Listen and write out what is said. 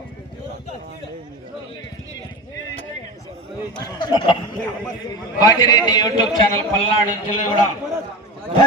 Bajireddy YouTube channel Palnadu నుంచి కూడా.